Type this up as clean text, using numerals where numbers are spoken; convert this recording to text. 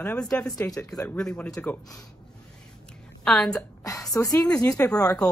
And I was devastated because I really wanted to go. And so seeing this newspaper article